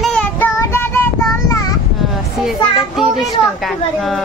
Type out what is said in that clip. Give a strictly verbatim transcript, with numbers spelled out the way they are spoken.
ହଁ, ସିଏ ଏଇଟା ତିରିଶ ଟଙ୍କା। ହଁ।